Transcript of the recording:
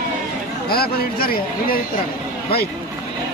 దాదా కొంచెం ఇటు జరిగే వీడియో తీస్తున్నాడు బాయ్.